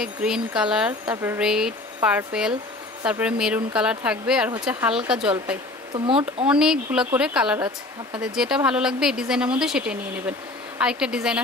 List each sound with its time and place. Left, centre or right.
0.0 s speech: centre
6.0 s speech: right
6.4 s speech: centre